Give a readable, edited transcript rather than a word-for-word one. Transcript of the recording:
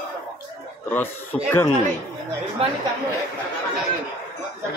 Terus Sugeng.